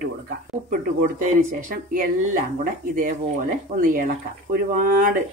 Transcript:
കൊടുക്കാം. ഉപ്പിട്ട് കൊടുത്തതിന് ശേഷം എല്ലാം കൂടെ ഇതേപോലെ ഒന്ന് ഇളക്കാം. ഒരുപാട്